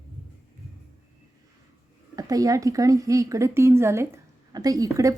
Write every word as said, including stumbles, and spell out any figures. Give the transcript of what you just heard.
आता या ठिकाणी हे इकडे तीन झालेत. आता इकडे.